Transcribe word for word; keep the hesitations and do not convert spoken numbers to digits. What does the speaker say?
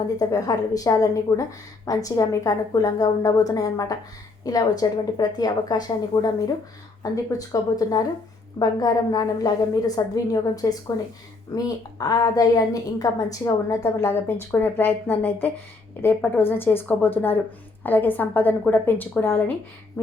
సంబంధిత వ్యవహారాల విషయాలన్నీ కూడా మంచిగా మీకు అనుకూలంగా ఉండబోతున్నాయి అన్నమాట. ఇలా వచ్చేటువంటి ప్రతి అవకాశాన్ని కూడా మీరు అందిపుచ్చుకోబోతున్నారు. బంగారం నాణెంలాగా మీరు సద్వినియోగం చేసుకొని మీ ఆదాయాన్ని ఇంకా మంచిగా ఉన్నతంలాగా పెంచుకునే ప్రయత్నాన్ని అయితే రేపటి రోజున చేసుకోబోతున్నారు. అలాగే సంపదను కూడా పెంచుకోవాలని.